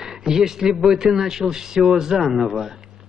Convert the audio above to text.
Если бы ты начал все заново,